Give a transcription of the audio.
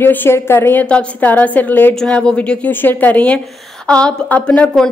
Share कर रही हैं तो आप सितारा से रिलेट जो है वो वीडियो क्यों शेयर कर रही हैं? आप अपना।